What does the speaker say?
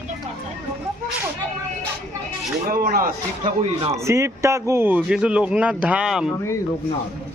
শিব ঠাকুর, কিন্তু লোকনাথ ধাম। লোকনাথ।